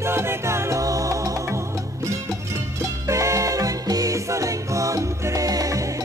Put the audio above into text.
De calor, pero en ti solo encontré.